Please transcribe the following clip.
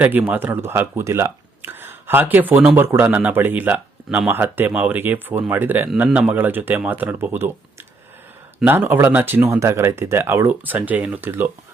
ಆಗಿ ಮಾತನಾಡೋದು ಆಗುವುದಿಲ್ಲ. ಆಕೆಯ ಫೋನ್ ನಂಬರ್ ಕೂಡ ನನ್ನ ಬಳಿ ಇಲ್ಲ. ನಮ್ಮ ಅತ್ತೆ ಮಾವರಿಗೆ ಫೋನ್ ಮಾಡಿದರೆ ನನ್ನ ಮಗಳ ಜೊತೆ ಮಾತನಾಡಬಹುದು. ನಾನು ಅವಳನ್ನ ಚಿನ್ನು ಅಂತ ಕರೆಯುತ್ತಿದ್ದೆ. ಅವಳು ಸಂಜೆ ಎನ್ನುತ್ತಿದ್ಲು.